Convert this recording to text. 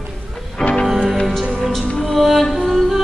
I don't want a